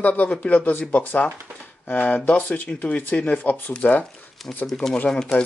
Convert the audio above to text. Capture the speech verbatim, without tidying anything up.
Standardowy pilot do ZipBoxa, e, dosyć intuicyjny w obsłudze. Więc sobie go możemy tutaj.